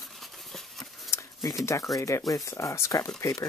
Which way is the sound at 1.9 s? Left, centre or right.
Left.